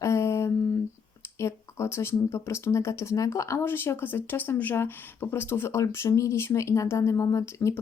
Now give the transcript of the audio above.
Jako coś po prostu negatywnego, a może się okazać czasem, że po prostu wyolbrzymiliśmy i na dany moment nie